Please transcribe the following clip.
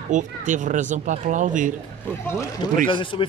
Teve razão para aplaudir. Por isso.